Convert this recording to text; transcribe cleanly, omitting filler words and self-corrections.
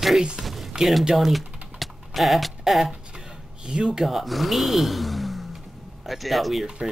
Grease! Get him, Donnie! You got me! I did. Thought we were friends.